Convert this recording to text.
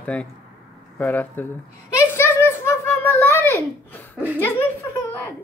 Thing. Right after the. It's Jasmine from Aladdin. Jasmine from Aladdin.